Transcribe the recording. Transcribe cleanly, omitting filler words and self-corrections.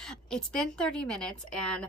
It's been 30 minutes and